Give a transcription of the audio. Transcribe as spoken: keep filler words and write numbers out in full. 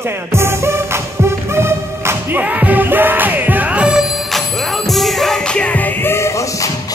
Town. Yeah, yeah. Okay, okay.